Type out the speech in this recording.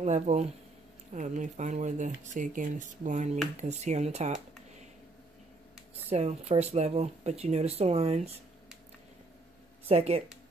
Level. Let me find where the, see again, it's blinding me because it's here on the top. So first level, but you notice the lines. Second.